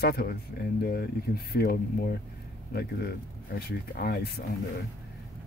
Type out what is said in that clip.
Subtle, and you can feel more like the actually ice on the.